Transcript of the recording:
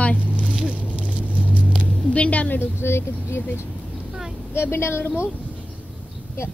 Hi. Bend down a little so they can see your face. Hi. Go bend down a little more. Yeah.